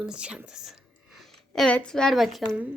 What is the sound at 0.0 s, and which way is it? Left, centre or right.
Speech, centre.